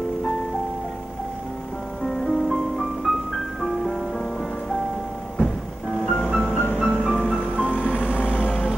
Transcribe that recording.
(no speech)